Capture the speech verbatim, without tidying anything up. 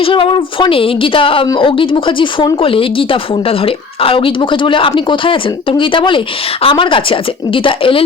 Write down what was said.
বাবুর ফোনে গীতা অগ্নিত মুখার্জি ফোন করলে গীতা ফোনটা ধরে, আর অগ্নিত মুখার্জি বলে, আপনি কোথায় আছেন? তখন গীতা বলে, আমার কাছে আছে। গীতা এল।